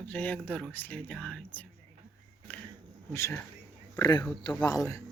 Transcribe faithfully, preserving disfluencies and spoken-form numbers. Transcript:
Вже як дорослі одягаються. Вже приготували.